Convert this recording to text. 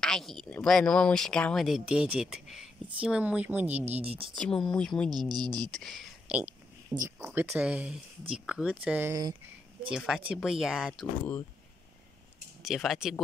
Ai, bă, nu mă mușca, mă, de deget. Ce mă muști, mă, de deget? Ce mă muști, mă, de deget? Ai, Gicuță, Gicuță, ce face băiatul? Ce face?